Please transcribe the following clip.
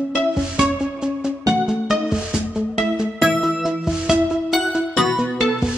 (no speech)